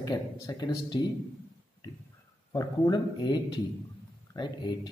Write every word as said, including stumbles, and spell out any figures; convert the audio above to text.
Second, second is T, T. For Coulomb, A T, right? A T.